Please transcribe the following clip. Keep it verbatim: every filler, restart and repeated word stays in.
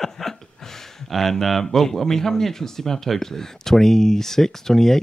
And, um, well, I mean, how many entrants did we have totally? twenty-six, twenty-eight.